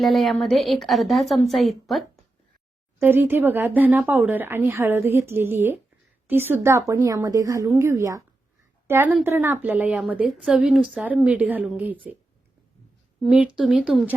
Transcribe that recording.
आपल्याला यामध्ये एक अर्धा चमचा इतपत. तर इथे बघा धना पावडर आणि हळद घेतलेली आहे, ती सुद्धा आपण यामध्ये घालून घेऊया. त्यानंतर ना आपल्याला यामध्ये चवीनुसार मीठ घालून घ्यायचे. मीठ तुम्ही तुमच्या